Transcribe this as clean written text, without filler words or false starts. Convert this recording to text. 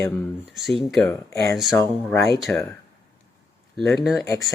Singer and songwriter. Learner.